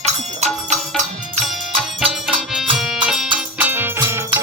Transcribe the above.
(no speech)